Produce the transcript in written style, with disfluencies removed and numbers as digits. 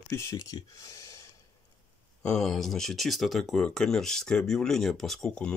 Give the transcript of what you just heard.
Подписчики. Значит, чисто такое коммерческое объявление, поскольку, ну,